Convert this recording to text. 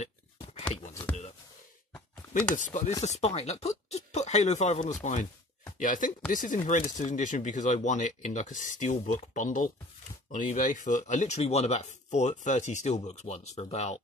I hate ones that do that. I mean, it's a spine. Like, just put Halo 5 on the spine. Yeah, I think this is in horrendous condition because I won it in like a steelbook bundle on eBay. I literally won about 30 steelbooks once for about